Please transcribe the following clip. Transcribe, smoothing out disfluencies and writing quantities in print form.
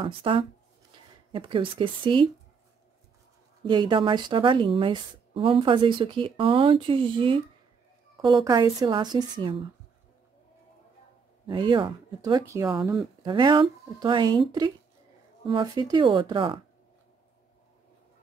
Tá? É porque eu esqueci. E aí dá mais trabalhinho, mas vamos fazer isso aqui antes de colocar esse laço em cima. Aí, ó, eu tô aqui, ó, no, tá vendo? Eu tô entre uma fita e outra, ó.